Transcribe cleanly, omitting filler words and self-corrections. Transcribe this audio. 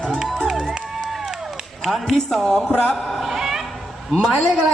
ท่านที่สองครับ หมายเลขอะไร